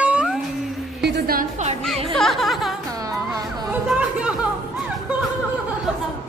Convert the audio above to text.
ये तो दांत फाड़ दिए हैं। हाँ।